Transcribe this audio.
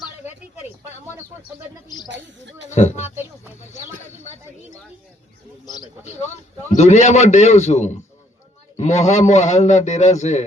મારે વેતી કરી, પણ અમને કોઈ ખબર નથી. ઈ ભાઈ કીધું એમ માં કર્યું છે, પણ જેમાડાજી માતાજી નથી. ઈ રોમ રોમ. દુનિયામાં દેવ છું, મોહા મોહાલના ડેરા છે.